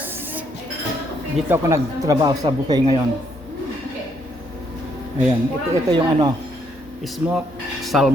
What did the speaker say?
Dito ako nagtrabaho sa buffet ngayon. Ayan, ito yung ano, smoked salmon.